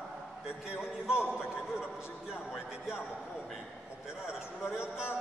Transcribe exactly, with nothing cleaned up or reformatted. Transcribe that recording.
Perché ogni volta che noi rappresentiamo e vediamo come operare sulla realtà,